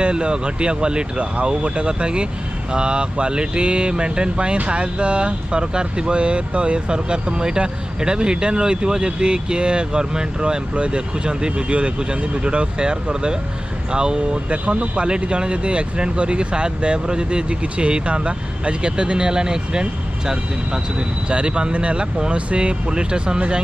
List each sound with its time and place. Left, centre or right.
0.0 s speech: right
10.7 s speech: right
21.3 s speech: right